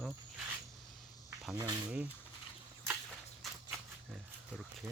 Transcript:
방향을 이렇게.